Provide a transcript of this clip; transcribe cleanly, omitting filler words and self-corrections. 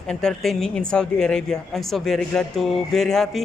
Entertain me in Saudi Arabia. I'm so very glad to very happy.